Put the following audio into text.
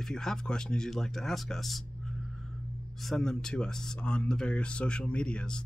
If you have questions you'd like to ask us, send them to us on the various social medias.